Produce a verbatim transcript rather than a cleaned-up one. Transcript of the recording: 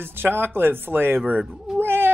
Chocolate flavored.